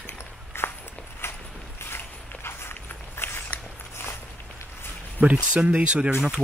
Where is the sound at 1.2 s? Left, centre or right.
Left.